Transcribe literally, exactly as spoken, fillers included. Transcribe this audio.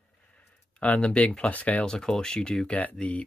And then being plus scales, of course, you do get the